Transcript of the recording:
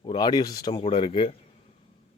ஒரு audio system கூட இருக்குது.